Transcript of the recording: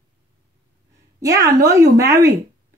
Yeah, I know you married.